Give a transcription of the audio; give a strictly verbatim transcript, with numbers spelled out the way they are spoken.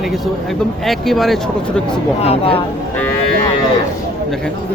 কিছু একদম একেবারে ছোট ছোট কিছু বকনা উঠে দেখেন।